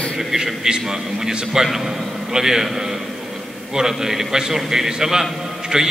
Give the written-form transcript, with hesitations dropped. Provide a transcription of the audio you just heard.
Уже пишем письма муниципальному главе города или поселка или села, что.